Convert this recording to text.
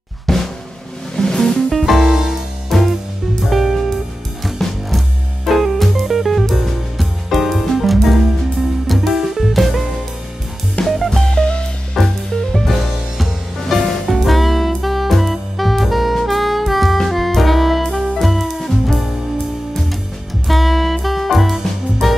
(no speech)